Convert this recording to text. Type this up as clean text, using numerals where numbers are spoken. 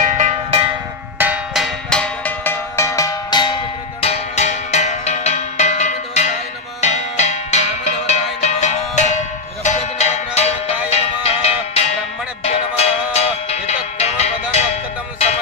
नमः।